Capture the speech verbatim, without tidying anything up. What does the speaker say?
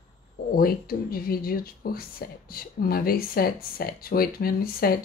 oito dividido por sete. Uma vez sete, sete. oito menos sete.